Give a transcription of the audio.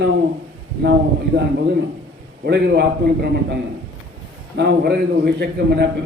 ನಾವು ಇದು ಅನ್ಬೋದು. ಒಳಗಿರುವ ಆತ್ಮನ ಬ್ರಹ್ಮ ಅಂತಾನೆ. ನಾವು ಹೊರಗಿರುವ ವೇಷಕ್ಕೆ ಮನೆ.